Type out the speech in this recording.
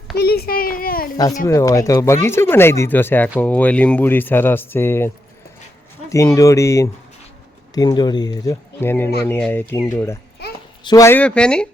પેલી સાઈડ. આ શું હોય તો બગીચો બનાવી દીધો છે આખો. ઓય, લીંબુડી સરસ છે, ટીંડોળી, ટીંડોળી છે જો, નેની નેની આ એ ટીંડોળા. શું આવ્યું ફેની?